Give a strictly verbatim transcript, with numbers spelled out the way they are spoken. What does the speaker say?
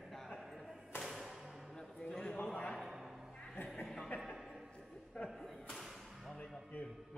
មកលេងមកជើង។